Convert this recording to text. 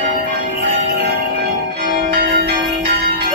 (no speech)